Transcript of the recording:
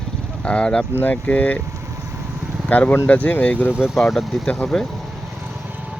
আর আপনাকে কার্বনডাজিম এই গ্রুপের পাউডার দিতে হবে।